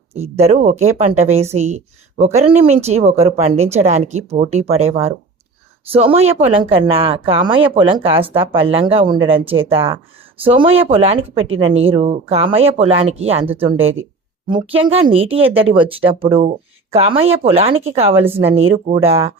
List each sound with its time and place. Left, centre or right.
0.1 s a woman's voice: right
11.4 s speech: right
11.8 s a woman's voice: right